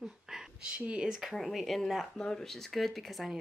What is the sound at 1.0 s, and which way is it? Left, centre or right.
A woman's voice, centre.